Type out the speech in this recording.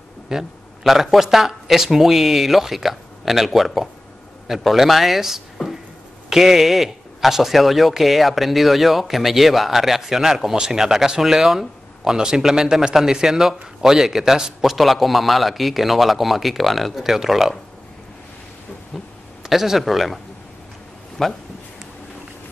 Bien. La respuesta es muy lógica en el cuerpo. El problema es qué he asociado yo, qué he aprendido yo, que me lleva a reaccionar como si me atacase un león, cuando simplemente me están diciendo, oye, que te has puesto la coma mal aquí, que no va la coma aquí, que va en este otro lado. Ese es el problema. ¿Vale?